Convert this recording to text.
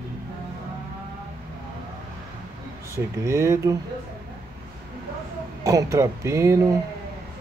Segredo. Contrapino.